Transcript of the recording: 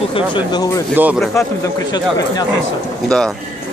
Слухаємо, що він договорити. Добре. Брехати, будемо кричати брехня, та й все. Да.